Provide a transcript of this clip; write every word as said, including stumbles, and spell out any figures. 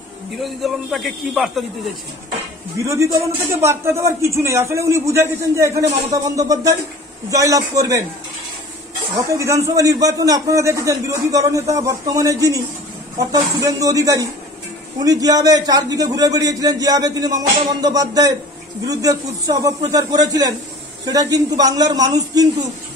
বিরোধী দলনেতাকে কি বার্তা দিতে চাইছেন? বিরোধী দলনেতাকে বার্তা দেওয়ার কিছু নেই। আসলে উনি বুঝে গেছেন যে এখানে মমতা বন্দ্যোপাধ্যায় জয়লাভ করবেন। গত বিধানসভা নির্বাচনে আপনারা দেখেছেন বিরোধী দলনেতা বর্তমানে যিনি, অর্থাৎ শুভেন্দু অধিকারী, উনি যেভাবে চারদিকে ঘুরে বেরিয়েছিলেন, যেভাবে তিনি মমতা বন্দ্যোপাধ্যায়ের বিরুদ্ধে কুৎসা অপপ্রচার করেছিলেন, সেটা কিন্তু বাংলার মানুষ কিন্তু।